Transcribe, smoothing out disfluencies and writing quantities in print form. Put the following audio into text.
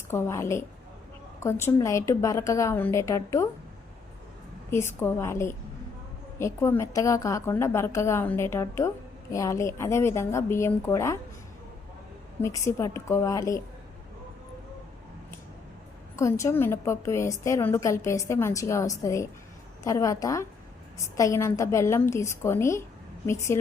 తీసుకోవాలి. కొంచెం లైట్ బరకగా ఉండేటట్టు తీసుకోవాలి. ఎక్కువ మెత్తగా కాకుండా బరకగా ఉండేటట్టు వేయాలి. అదేవిధంగా బియ్యం కూడా మిక్సీ పట్టుకోవాలి. కొంచెం మినపప్పు వేస్తే, రెండు కలిపేస్తే మంచిగా వస్తుంది. తర్వాత తగినంత బెల్లం తీసుకొని మిక్సీలో.